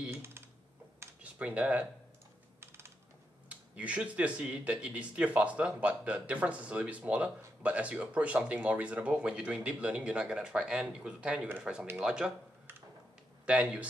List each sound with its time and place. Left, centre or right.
0.1 s typing: right
1.2 s speech: centre
3.4 s speech: centre
13.5 s speech: centre